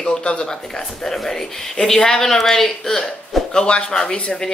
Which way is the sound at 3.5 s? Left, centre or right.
Left.